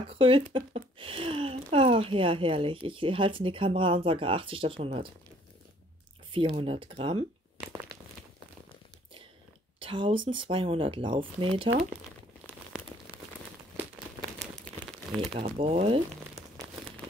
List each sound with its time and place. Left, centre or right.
0.1 s speech: centre
6.3 s speech: centre
9.8 s speech: centre
14.4 s crumpling: centre
15.3 s speech: right
16.3 s crumpling: centre